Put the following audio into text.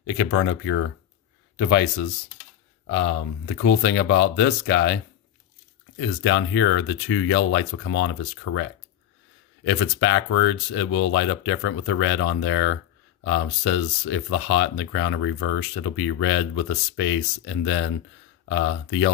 It could burn up your devices. The cool thing about this guy is down here, the two yellow lights will come on if it's correct. If it's backwards, it will light up different with the red on there. Says if the hot and the ground are reversed, it'll be red with a space, and then the yellow.